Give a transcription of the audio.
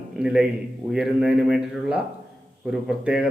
നിലയിൽ ഉയരുന്നതിന് വേണ്ടിയിട്ടുള്ള ഒരു പ്രത്യേക.